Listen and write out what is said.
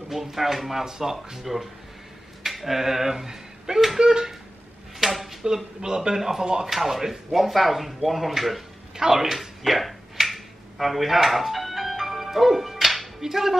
1,000 mile socks. Good. But it was good. So will I burn off a lot of calories? 1,100. Calories? Yeah. And we had... Oh! You telephone.